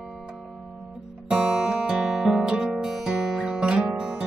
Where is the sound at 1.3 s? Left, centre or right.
Centre.